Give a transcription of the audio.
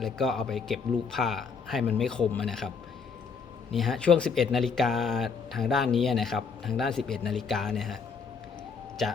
แล้วก็เอาไปเก็บลูกผ้าให้มันไม่คมนะครับ นี่ฮะช่วง 11 นาฬิกาทางด้านนี้นะครับ ทางด้าน 11 นาฬิกาเนี่ยฮะ จะ